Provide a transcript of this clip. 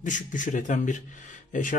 Düşük güç üreten bir şarj.